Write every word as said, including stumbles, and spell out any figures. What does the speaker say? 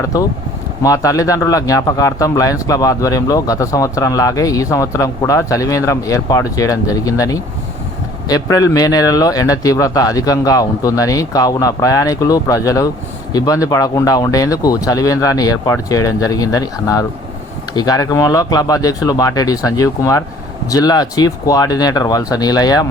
మాట్లాడుతూ, మా తల్లిదండ్రుల జ్ఞాపకార్థం లయన్స్ క్లబ్ ఆధ్వర్యంలో గత సంవత్సరం లాగే ఈ సంవత్సరం కూడా చలివేంద్రం ఏర్పాటు చేయడం జరిగిందని, ఏప్రిల్ మే నెలల్లో ఎండ తీవ్రత అధికంగా ఉంటుందని, కావున ప్రయాణికులు, ప్రజలు ఇబ్బంది పడకుండా ఉండేందుకు చలివేంద్రాన్ని ఏర్పాటు చేయడం జరిగిందని అన్నారు. ఈ కార్యక్రమంలో క్లబ్ అధ్యక్షులు మాటేడి సంజీవ్ కుమార్, జిల్లా చీఫ్ కోఆర్డినేటర్ వలస నీలయ్య.